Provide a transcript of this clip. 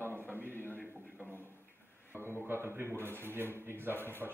Familiei în Republica Moldova. Convocat în primul rând să vedem exact cum face.